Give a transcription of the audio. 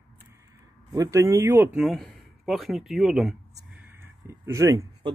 Это не йод, но пахнет йодом. Жень,